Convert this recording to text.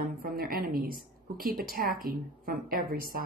From their enemies, who keep attacking from every side.